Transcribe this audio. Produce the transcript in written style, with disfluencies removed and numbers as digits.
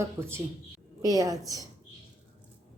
কুচি, পেঁয়াজ।